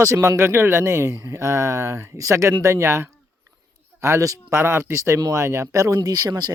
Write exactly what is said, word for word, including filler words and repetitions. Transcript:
Si Mangga Girl, ano eh, ah, sa ganda niya, halos parang artista yung mukha niya, pero hindi siya masaya.